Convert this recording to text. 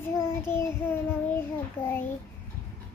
আমি।